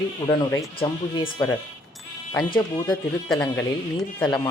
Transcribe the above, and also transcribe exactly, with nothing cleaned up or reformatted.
உடனுறை ஜம்புகேஸ்வரர். பஞ்சபூத திருத்தலங்களில் நீர்த்தலமான.